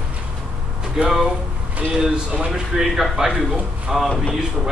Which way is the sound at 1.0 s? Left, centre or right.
Centre.